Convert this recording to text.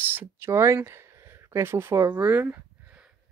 Drawing. Grateful for a room.